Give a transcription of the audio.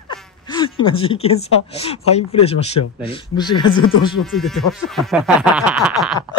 今 GK さん、ファインプレーしましたよ。何？虫がずっと後ろついてってました。